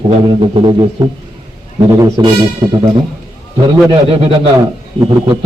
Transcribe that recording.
శుభాభినందనలు తెలియజేస్తూ మీ దగ్గర సెలవు తీసుకుంటున్నాను. త్వరలోనే అదేవిధంగా ఇప్పుడు కొత్త.